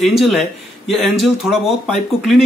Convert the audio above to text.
Angel है, ये angel थोड़ा बहुत पाइप को क्लीनिंग।